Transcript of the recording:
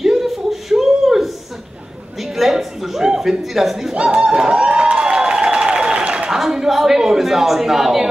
Beautiful shoes. Die glänzen so schön. Finden Sie das nicht mal ab, ja? Ah, the new album is out now.